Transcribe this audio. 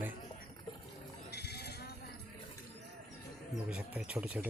बघू शकता, छोटे छोटे.